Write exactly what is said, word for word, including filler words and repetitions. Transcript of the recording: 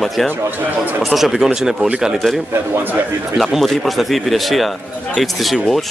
ματιά. Ωστόσο η απεικόνιση είναι πολύ καλύτερη. Να πούμε ότι έχει προσθεθεί η υπηρεσία H T C Watch.